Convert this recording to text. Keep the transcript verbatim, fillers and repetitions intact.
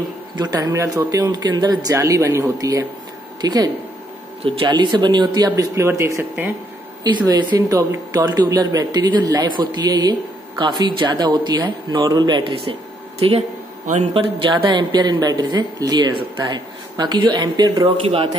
जो टर्मिनल्स होते हैं उनके अंदर जाली बनी होती है, ठीक है, तो जाली से बनी होती है, आप डिस्प्ले पर देख सकते हैं। इस वजह से इन tall tubular battery की जो लाइफ होती है ये काफी ज्यादा होती है नॉर्मल बैटरी से, ठीक है, और इन पर ज्यादा ampere in battery से लिया जा सकता है। बाकी जो एम्पियर ड्रॉ की बात है।